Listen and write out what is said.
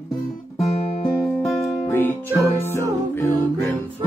Rejoice, O pilgrims.